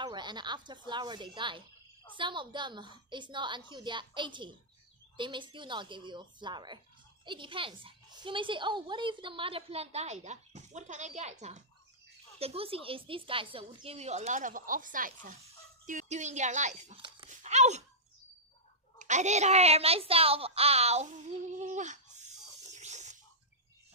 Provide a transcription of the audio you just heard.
And after flower they die. Some of them, it's not until they are 80, they may still not give you flower. It depends. You may say, oh, what if the mother plant died? What can I get? The good thing is these guys would give you a lot of offsites during their life. Ow! I did hurt myself. Ow!